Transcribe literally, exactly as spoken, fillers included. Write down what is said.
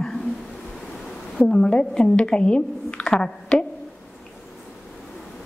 അപ്പോൾ നമ്മുടെ രണ്ട് കൈയും കറക്റ്റ്.